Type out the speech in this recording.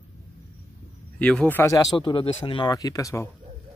E eu vou fazer a soltura desse animal aqui, pessoal.